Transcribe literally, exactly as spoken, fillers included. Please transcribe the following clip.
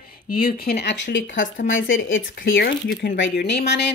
You can actually customize it. It's clear. You can write your name on it.